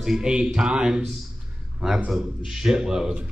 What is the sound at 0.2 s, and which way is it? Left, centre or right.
Speech, right.